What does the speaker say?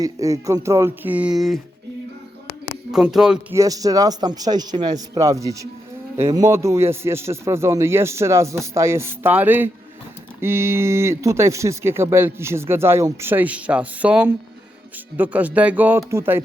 Kontrolki jeszcze raz, tam przejście miałem sprawdzić. Moduł jest jeszcze sprawdzony, jeszcze raz zostaje stary. I tutaj wszystkie kabelki się zgadzają, przejścia są do każdego. Tutaj.